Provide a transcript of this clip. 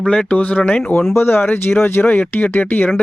209 96008882.